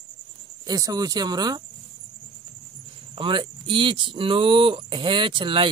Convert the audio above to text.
ଏସବୁ ହେଉଛି ଆମର each no hatch like.